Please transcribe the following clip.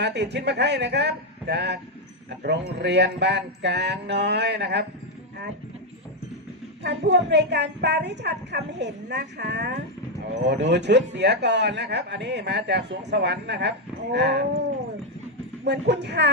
ติดชิ้นมะไข่นะครับ จาก โรงเรียนบ้านกลางน้อยนะครับ ท่านผู้อำนวยการปาริชัดคำเห็นนะคะ โอ้ดูชุดเสียก่อนนะครับ อันนี้มาจากสวงสวรรค์นะครับ โอ้ เหมือนคุณชา